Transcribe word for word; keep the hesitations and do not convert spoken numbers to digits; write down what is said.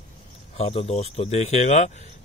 हाँ तो दोस्तों देखिएगा।